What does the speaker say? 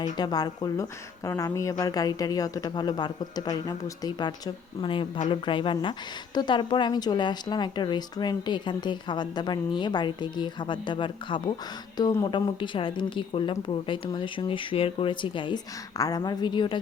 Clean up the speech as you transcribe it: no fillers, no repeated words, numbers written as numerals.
গাড়িটা বার করলো, কারণ আমি আবার গাড়িটারই অতটা ভালো বার করতে পারি না, বুঝতেই পারছো, মানে ভালো ড্রাইভার না। তো তারপর আমি চলে আসলাম একটা রেস্টুরেন্টে, এখান থেকে খাবার দাবার নিয়ে বাড়িতে গিয়ে খাবার দাবার খাবো। তো মোটামুটি সারাদিন কী করলাম পুরোটাই তোমাদের সঙ্গে শেয়ার করেছি গাইস। আর আমার ভিডিওটা।